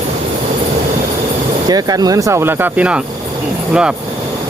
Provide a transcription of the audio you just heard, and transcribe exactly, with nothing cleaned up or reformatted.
เจอกันเหมือนเสาร์แล้วครับพี่น้อง รอบ